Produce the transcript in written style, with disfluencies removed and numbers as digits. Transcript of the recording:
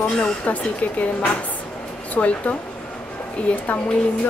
Me gusta así que quede más suelto y está muy lindo.